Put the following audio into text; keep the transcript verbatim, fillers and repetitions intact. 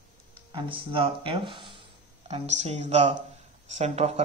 and this is the F, and C is the center of